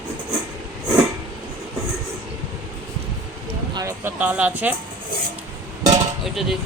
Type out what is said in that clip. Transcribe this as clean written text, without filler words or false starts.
আর একটা তাল আছে, ওইটা দেখি।